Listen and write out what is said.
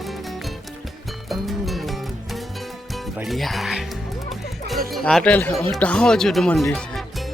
बढ़िया। આટલ ટાહો છે મંદિર.